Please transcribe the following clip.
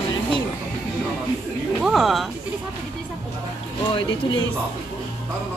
Wah. Dia tulis apa? Dia tulis apa? Oh, dia tulis.